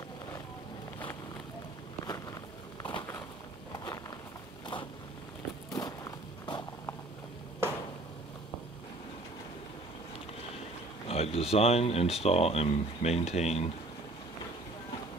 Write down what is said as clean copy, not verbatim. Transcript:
I design, install, and maintain.